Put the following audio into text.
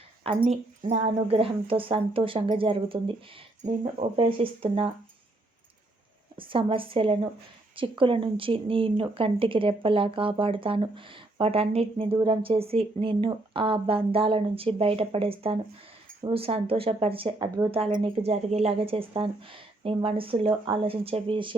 అన్నీ నా అనుగ్రహంతో సంతోషంగా జరుగుతుంది. నిన్ను ఉపేక్షిస్తున్న సమస్యలను, చిక్కుల నుంచి నిన్ను కంటికి రెప్పలా కాపాడుతాను. వాటన్నిటిని దూరం చేసి నిన్ను ఆ బంధాల నుంచి బయటపడేస్తాను. నువ్వు సంతోషపరిచే అద్భుతాలు నీకు జరిగేలాగా చేస్తాను. నీ మనసులో ఆలోచించే విషయం.